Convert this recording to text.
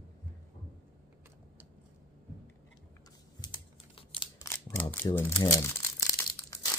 Rob Dillingham.